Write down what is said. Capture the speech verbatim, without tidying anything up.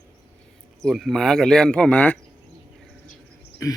พู้นหมาก็แล่นพ่อหมา